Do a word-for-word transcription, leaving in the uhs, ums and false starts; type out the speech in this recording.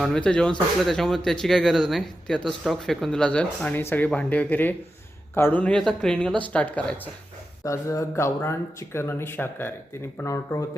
नॉनव्हेजचं जेवण संपलं, त्याच्यामुळे त्याची काही गरज नाही. ते आता स्टॉक फेकून दिला जाईल आणि सगळी भांडे वगैरे काढून हे आता क्लिनिंगला स्टार्ट करायचं. आज गावरान चिकन आणि शाकाहारी तिन्ही पण ऑर्डर होते.